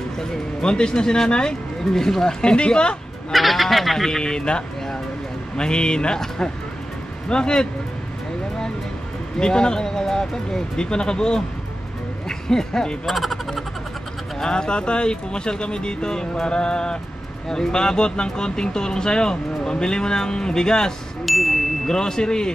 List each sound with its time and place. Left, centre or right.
0.2 s speech: left
3.3 s speech: centre
4.2 s speech: left
9.4 s speech: left
13.0 s speech: centre
14.4 s speech: centre
21.3 s ding: centre
21.8 s speech: centre